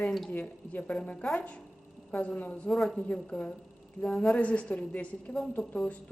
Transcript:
Стенді є перемикач, вказано зворотня гілка на резисторі 10 кОм, тобто ось.